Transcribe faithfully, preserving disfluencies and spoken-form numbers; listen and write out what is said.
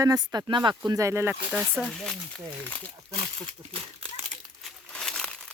नसतात ना, वाकून जायला लागतं असं. उंच आहे ते, आता नसतात तसले.